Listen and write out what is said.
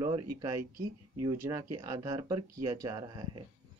इकाई की योजना के आधार पर किया जा रहा है।